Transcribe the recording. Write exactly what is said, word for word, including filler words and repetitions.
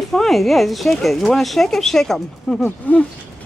Fine, yeah, just shake it. You wanna shake it? Shake 'em.